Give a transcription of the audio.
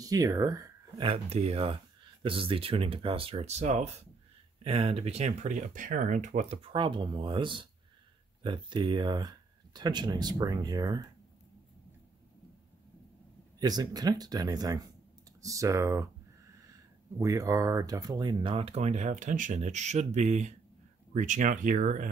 Here at the, this is the tuning capacitor itself, and it became pretty apparent what the problem was, that the tensioning spring here isn't connected to anything. So we are definitely not going to have tension. It should be reaching out here.